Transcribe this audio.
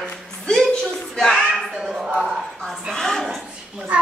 Зичу свят веселих вам. А зараз ми з